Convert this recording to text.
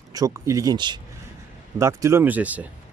Çok ilginç. Daktilo Müzesi.